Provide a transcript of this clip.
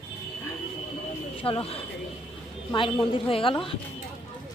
চলো, মায়ের মন্দির হয়ে গেল।